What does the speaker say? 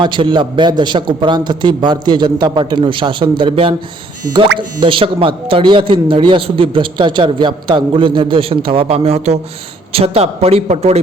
છેલ્લા 2 દશક ઉપરાંતથી ભારતીય જનતા પાર્ટીનું શાસન દરમિયાન ગત દશકમાં તળિયાથી નળિયા સુધી ભ્રષ્ટાચાર વ્યાપતા અંગુલી નિદર્શન થવા પામ્યો હતો. છતાં પડી પટોળી.